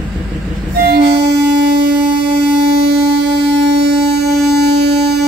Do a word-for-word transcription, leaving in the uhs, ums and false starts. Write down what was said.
(no speech)